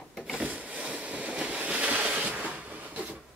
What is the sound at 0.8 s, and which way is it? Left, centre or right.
Train, right.